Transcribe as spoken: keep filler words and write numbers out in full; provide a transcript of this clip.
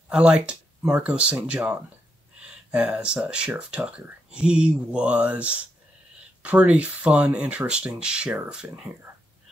I liked Marco Saint John as uh, Sheriff Tucker. He was pretty fun, interesting sheriff in here.